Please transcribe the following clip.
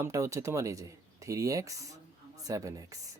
হচ্ছে তোমার এই যে 3x 7x।